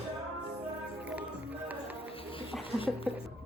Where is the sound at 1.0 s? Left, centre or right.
Centre.